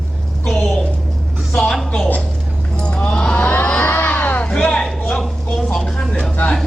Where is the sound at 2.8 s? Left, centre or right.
Left.